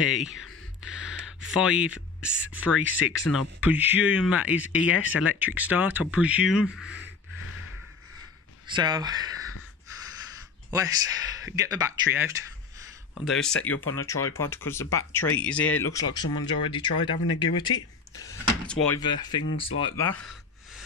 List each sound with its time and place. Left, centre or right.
0.2 s speech: centre
8.6 s speech: centre
10.7 s speech: centre
13.3 s speech: centre
13.7 s speech: left
14.4 s speech: centre
15.6 s speech: left
15.9 s speech: centre